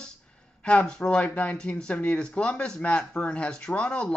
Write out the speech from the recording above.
Habs for Life 1978 is Columbus. Matt Fern has Toronto.